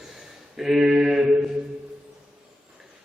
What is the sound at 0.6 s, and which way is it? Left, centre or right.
Mantra, centre.